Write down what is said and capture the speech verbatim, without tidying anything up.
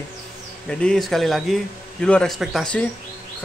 Jadi sekali lagi di luar ekspektasi.